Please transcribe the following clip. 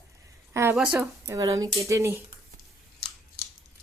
হ্যাঁ বসো, এবার আমি কেটে নিই।